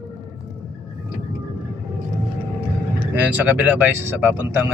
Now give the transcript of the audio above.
Ayan sa kabila guys, sa papuntang